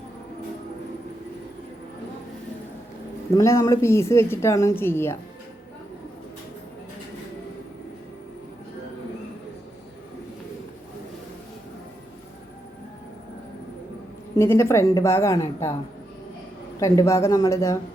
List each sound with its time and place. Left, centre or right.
3.3 s a woman's voice: centre
14.3 s a woman's voice: centre
16.8 s a woman's voice: centre